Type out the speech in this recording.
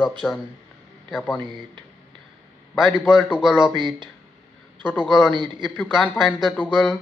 Option, tap on it. By default toggle off it, so toggle on it. If you can't find the toggle